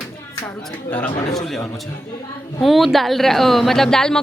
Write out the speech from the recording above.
સારું છે. તારા માટે શું લેવાનું છે? હું દાલ, મતલબ દાલ.